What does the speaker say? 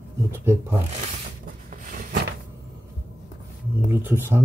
루트 108, 루트 3.